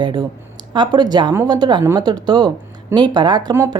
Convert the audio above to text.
అప్పుడు జాంబవంతుడు హనుమంతుడితో, నీ పరాక్రమం.